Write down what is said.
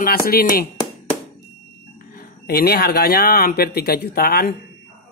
Asli nih. Ini harganya hampir 3 jutaan.